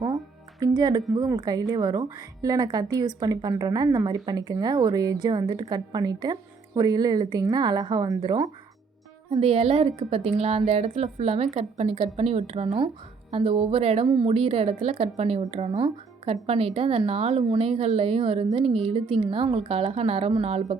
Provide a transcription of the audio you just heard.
பிஞ்சாக எடுக்கும்போது உங்களுக்கு கையிலே வரும். இல்லை நான் கத்தி யூஸ் பண்ணி பண்ணுறேன்னா இந்த மாதிரி பண்ணிக்கோங்க. ஒரு எட்ஜை வந்துட்டு கட் பண்ணிவிட்டு ஒரு இழு இழுத்திங்கன்னா அழகாக வந்துடும். அந்த இலை இருக்குது பார்த்தீங்களா, அந்த இடத்துல ஃபுல்லாமே கட் பண்ணி கட் பண்ணி விட்டுறணும். அந்த ஒவ்வொரு இடமும் முடிகிற இடத்துல கட் பண்ணி விட்டுறணும். கட் பண்ணிவிட்டு அந்த 4 முனைகள்லையும் இருந்து நீங்கள் இழுத்திங்கன்னா உங்களுக்கு அழகாக நரம்பு 4 பக்கம்.